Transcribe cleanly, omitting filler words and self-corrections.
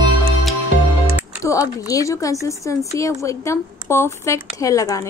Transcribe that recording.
तो अब ये जो कंसिस्टेंसी है वो एकदम परफेक्ट है लगाने।